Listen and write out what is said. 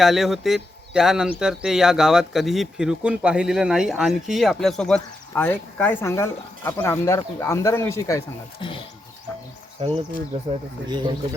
आले होते, त्यानंतर ते या गावात कधीही फिरकून पाहिलेलं नाही. आणखीही आपल्यासोबत आहे, काय सांगाल आपण आमदारांविषयी काय सांगाल? सांग ना तू जसं आहे तसं.